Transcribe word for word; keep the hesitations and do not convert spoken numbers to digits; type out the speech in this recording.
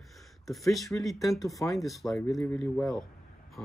The fish really tend to find this fly really, really well.